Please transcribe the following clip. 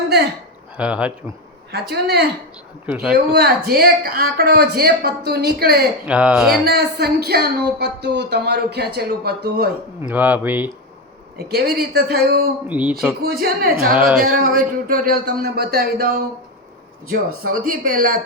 ને? હા, સાચું. સાચું ને? સાચું, સાચું. કેવું આ જે આંકડો, જે પત્તું નીકળે એના સંખ્યાનું પત્તું તમારું ખેંચેલું પત્તું હોય. વાહ ભાઈ. એ કેવી રીતે થયું? ઈ તો શીખવું છે ને? ચાલો. ત્યારે હવે ટ્યુટોરિયલ તમને બતાવી દઉં. જો, સૌથી પહેલા.